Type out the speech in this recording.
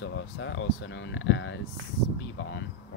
Dolosa, also known as bee balm.